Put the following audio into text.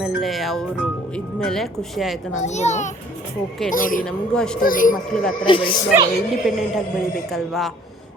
ಆಮೇಲೆ ಅವರು ಇದ್ಮೇಲೆ ಖುಷಿ ಆಯಿತು ನನಗೂ. ಓಕೆ ನೋಡಿ, ನಮಗೂ ಅಷ್ಟೇ, ಮಕ್ಳಿಗೆ ಆ ಥರ ಬೆಳೆಸ್ಬಾರ್ದು, ಇಂಡಿಪೆಂಡೆಂಟಾಗಿ ಬೆಳಿಬೇಕಲ್ವಾ.